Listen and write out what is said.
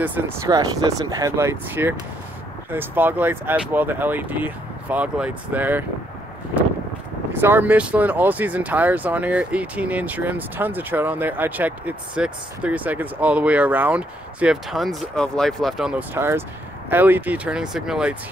Resistant, scratch resistant headlights here. Nice fog lights as well, the LED fog lights there. These are Michelin all-season tires on here, 18-inch rims, tons of tread on there. I checked, it's 6 3 seconds all the way around, so you have tons of life left on those tires. LED turning signal lights.